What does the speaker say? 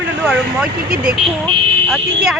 ল'লোঁ আৰু মই কি কি দেখোঁ, কি কি।